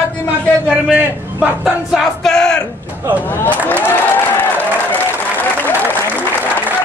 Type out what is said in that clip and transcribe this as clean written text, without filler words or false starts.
फातिमा के घर में बर्तन साफ कर।